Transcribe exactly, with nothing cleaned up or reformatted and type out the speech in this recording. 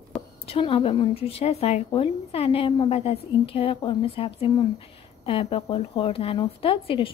چون آبمون جوشه سریع قل می‌زنه. ما بعد از اینکه قرمه سبزیمون به قل خوردن افتاد زیرش.